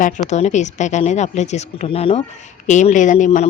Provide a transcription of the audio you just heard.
బ్యాటర్తోనే face pack అనేది apply చేసుకుంటున్నాను. ఏం లేదండి, మనం.